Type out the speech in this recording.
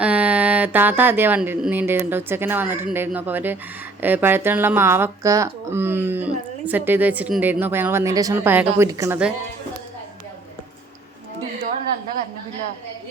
താത്ത ആദ്യം വണ്ടി നീണ്ടിട്ടുണ്ട്, ഉച്ചക്കന്നെ വന്നിട്ടുണ്ടായിരുന്നു. അപ്പോൾ അവർ പഴത്തിനുള്ള മാവൊക്കെ സെറ്റ് ചെയ്ത് വെച്ചിട്ടുണ്ടായിരുന്നു. അപ്പോൾ ഞങ്ങൾ വന്നതിന് ശേഷമാണ് പഴമൊക്കെ പൊരിക്കണത്. നല്ല കറണ്ട് ബില്ലാ.